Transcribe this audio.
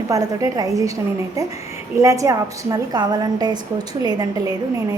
పాలతోటే try చేసిన నేనైతే. ఇలాచీ optional, కావాలంటే వేసుకోవచ్చు, లేదంటే లేదు. నేనైతే.